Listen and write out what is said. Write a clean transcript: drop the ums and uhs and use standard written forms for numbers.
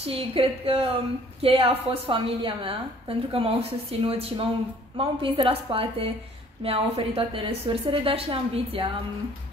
Și cred că cheia a fost familia mea, pentru că m-au susținut și m-au împins de la spate, mi-au oferit toate resursele, dar și ambiția. Am